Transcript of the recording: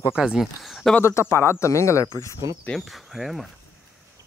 Com a casinha. O elevador tá parado também, galera, porque ficou no tempo. É, mano.